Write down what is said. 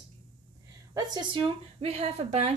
Let's assume we have a bunch